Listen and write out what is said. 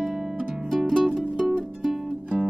(no speech)